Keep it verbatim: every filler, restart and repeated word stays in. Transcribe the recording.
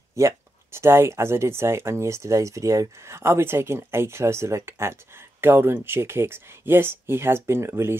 Yep, today, as I did say on yesterday's video, I'll be taking a closer look at Golden Chick Hicks. Yes, he has been released.